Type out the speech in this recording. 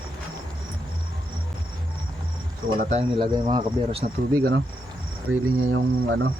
So wala tayong nilagay mga kabiyahero na tubig, ano. Sarili niya yung ano.